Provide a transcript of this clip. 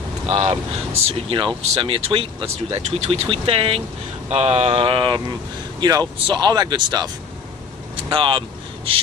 So, you know, send me a tweet. Let's do that tweet, tweet, tweet thing. You know, so all that good stuff.